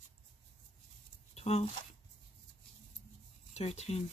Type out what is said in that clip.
12, 13.